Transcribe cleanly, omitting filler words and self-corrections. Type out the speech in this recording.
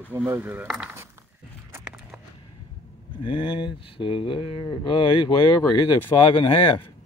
We'll measure that one. It's there. Oh, he's way over. He's at 5.5.